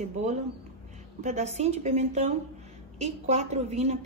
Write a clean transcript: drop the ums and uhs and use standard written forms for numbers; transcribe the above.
Cebola, um pedacinho de pimentão e 4 vina.